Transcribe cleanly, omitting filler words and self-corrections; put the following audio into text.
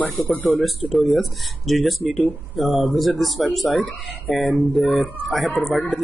Microcontrollers tutorials, you just need to visit this website, and I have provided the